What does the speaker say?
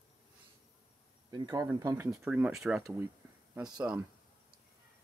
Been carving pumpkins pretty much throughout the week. That's